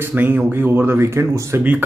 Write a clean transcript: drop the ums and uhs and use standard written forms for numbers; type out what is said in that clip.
नहीं होगी over the weekend, उससे भी।